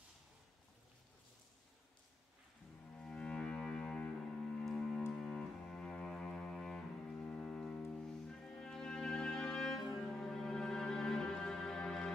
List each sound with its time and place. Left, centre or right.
3.0 s music: centre
5.1 s cello: centre